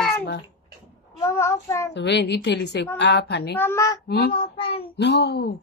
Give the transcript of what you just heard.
Uba Mama, open. Zobe ndiyiphelise apha ne. Mama, Mama, open. No.